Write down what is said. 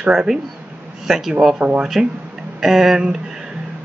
Subscribing. Thank you all for watching, and